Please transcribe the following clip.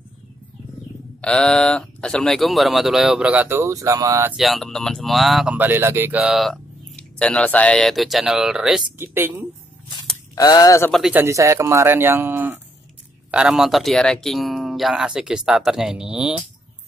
Assalamualaikum warahmatullahi wabarakatuh. Selamat siang teman-teman semua. Kembali lagi ke channel saya, yaitu channel Rizky Ting. Seperti janji saya kemarin yang karena motor di ranking yang ACG starternya ini.